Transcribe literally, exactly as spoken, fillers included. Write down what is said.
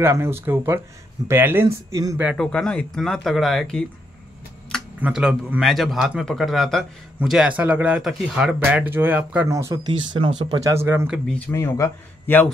ग्राम है उसके ऊपर। बैलेंस इन बैटों का ना इतना तगड़ा है कि मतलब मैं जब हाथ में पकड़ रहा था मुझे ऐसा लग रहा था कि हर बैट जो है आपका नौ सौ तीस से नौ सौ पचास ग्राम के बीच में ही होगा या।